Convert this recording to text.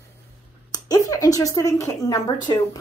If you're interested in kitten number 2,